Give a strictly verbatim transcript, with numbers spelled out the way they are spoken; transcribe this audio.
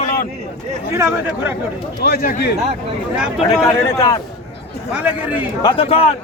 এটা কার, এটা কার? কতক্ষণ?